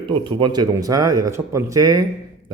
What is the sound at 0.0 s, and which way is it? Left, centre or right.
A man's voice, right.